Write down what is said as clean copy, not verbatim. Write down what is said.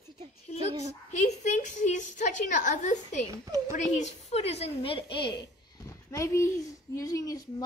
He thinks he's touching the other thing, but his foot is in mid-air. Maybe he's using his